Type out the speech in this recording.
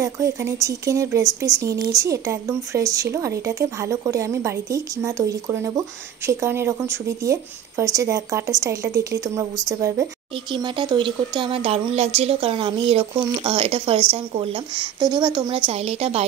দেখো এখানে চিকেনের ব্রেস্ট পিস নিয়ে নিয়েছি, এটা একদম ফ্রেশ ছিল। আর এটাকে ভালো করে আমি বাড়িতেই কিমা তৈরি করে নেব, সে কারণে এরকম ছুরি দিয়ে ফার্স্টে দেখ কাটা স্টাইলটা দেখলেই তোমরা বুঝতে পারবে। এই কিমাটা তৈরি করতে আমার দারুণ লাগছিল, কারণ আমি এরকম এটা ফার্স্ট টাইম করলাম। যদিও বা তোমরা চাইলে এটা